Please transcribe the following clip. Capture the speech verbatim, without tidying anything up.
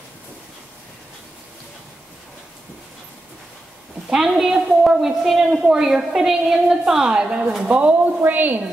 It can be a four. We've seen it in four. You're fitting in the five, and it was both reins.